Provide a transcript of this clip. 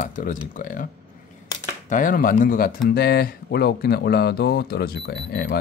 떨어질 거예요. 다이아는 맞는 것 같은데 올라오기는 올라와도 떨어질 거예요. 예,